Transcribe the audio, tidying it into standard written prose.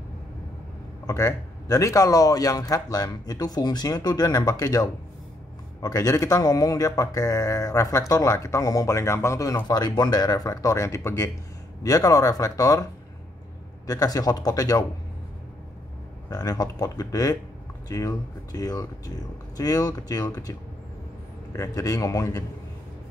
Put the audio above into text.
Oke, jadi kalau yang headlamp itu fungsinya tuh dia nembaknya jauh. Oke, jadi kita ngomong dia pakai reflektor lah. Kita ngomong paling gampang tuh Innova Reborn dari reflektor yang tipe G. Dia kalau reflektor, dia kasih hotspotnya jauh. Nah, ini hotspot gede, kecil, kecil, kecil, kecil, kecil, kecil. Oke, jadi ngomong gini.